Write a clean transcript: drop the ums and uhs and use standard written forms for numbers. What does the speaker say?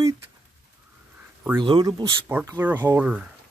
Reloadable sparkler holder.